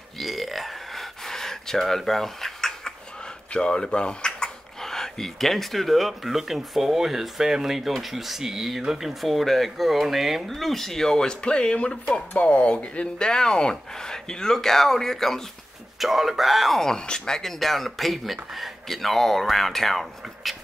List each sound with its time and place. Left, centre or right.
0.2 s gasp: centre
3.5 s speech: centre
9.2 s speech: centre
16.0 s speech: centre